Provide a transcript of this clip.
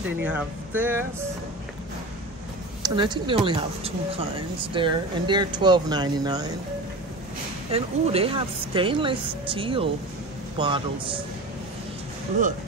Then you have this. And I think they only have two kinds there, and they're $12.99. And ooh, they have stainless steel bottles. Look.